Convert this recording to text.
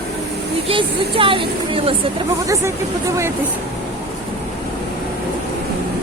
Якесь взуття відкрилося, треба буде зайти подивитись.